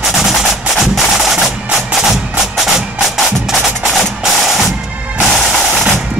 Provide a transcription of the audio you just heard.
(no speech)